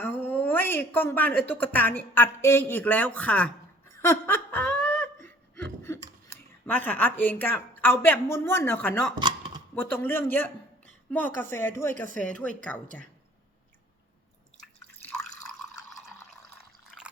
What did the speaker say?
โอ้ย กล้องบ้านเอื้อยตุ๊กตานี่อัดเองอีกแล้วค่ะ มาค่ะ อัดเองก็เอาแบบม่วนๆ เนาะค่ะเนาะ บ่ต้องเรื่องเยอะ หม้อกาแฟถ้วยกาแฟถ้วยเก่าจ้ะ